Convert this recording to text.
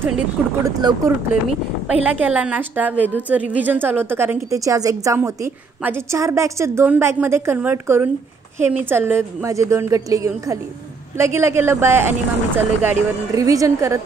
थंडीत कुडकुडत लवकर उठलोय मी. पहिला केला नाश्ता. वेदूचं रिव्हिजन चालू होतं, कारण की त्याची आज एक्झाम होती. माझे 4 बॅगचे 2 बॅगमध्ये कन्वर्ट करून हे मी चाललोय माझे 2 गटले घेऊन खाली. लगेला केलं बाय आणि मग मी चाललोय गाडीवरून रिव्हिजन करत.